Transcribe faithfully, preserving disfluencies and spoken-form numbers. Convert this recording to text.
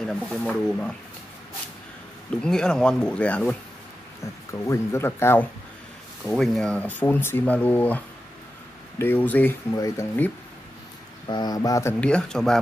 Đây là một cái model mà đúng nghĩa là ngon bổ rẻ luôn. Đấy, cấu hình rất là cao, cấu hình full Shimano đê o giê mười tầng líp và ba tầng đĩa cho ba.